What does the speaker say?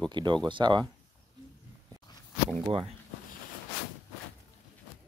Kidogo, sawa? Fungua.